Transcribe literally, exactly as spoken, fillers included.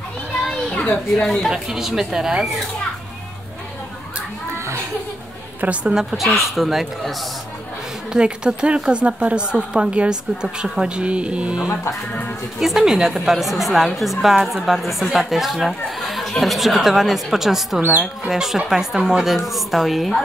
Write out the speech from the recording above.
Trafiliśmy teraz prosto na poczęstunek. Tutaj kto tylko zna parę słów po angielsku, to przychodzi i, i zamienia te parę słów z nami. To jest bardzo, bardzo sympatyczne. Teraz przygotowany jest poczęstunek. Tutaj już przed Państwem młody stoi.